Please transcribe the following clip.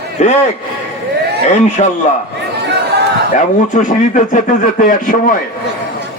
ঠিক ইনশাল্লাহ। এবং উঁচু সিঁড়িতে যেতে যেতে এক সময়।